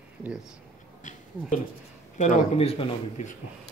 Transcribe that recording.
Yes. पहनो कमीज पहनो अभी इसको।